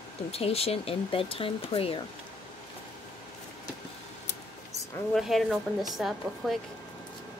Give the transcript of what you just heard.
Temptation, and Bedtime Prayer. So I'm going to go ahead and open this up real quick.